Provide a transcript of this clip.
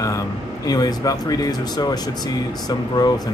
Anyways, about 3 days or so, I should see some growth.